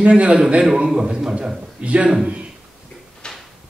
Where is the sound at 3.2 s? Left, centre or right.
Left.